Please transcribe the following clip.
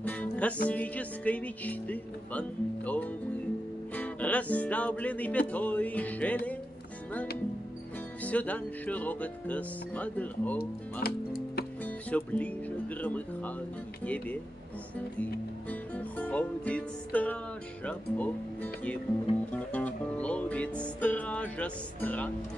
Космической мечты фантомы, раздавлены пятой железной. Все дальше рокот космодрома, все ближе громыханье бездны. Ходит стража по небу, ловит стража странный.